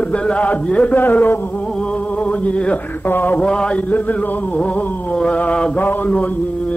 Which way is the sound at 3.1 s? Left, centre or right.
Left.